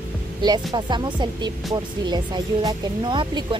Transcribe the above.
Les pasamos el tip por si les ayuda, que no aplicó.